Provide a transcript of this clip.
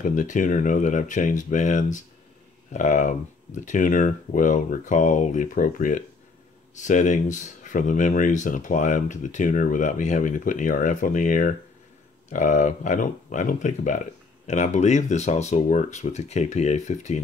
And the tuner know that I've changed bands. The tuner will recall the appropriate settings from the memories and apply them to the tuner without me having to put any RF on the air. I don't think about it. And I believe this also works with the KPA 15.